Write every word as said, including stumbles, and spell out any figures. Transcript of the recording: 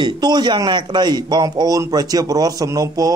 ទោះយ៉ាងណាក្តី បងប្អូនប្រជាពលរដ្ឋសំណូមពរ។